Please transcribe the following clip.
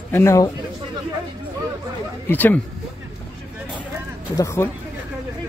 أنه يتم تدخل.